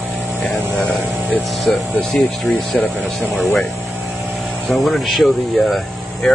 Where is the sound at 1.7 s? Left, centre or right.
Left.